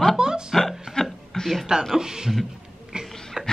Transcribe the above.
Guapos. Y ya está, ¿no?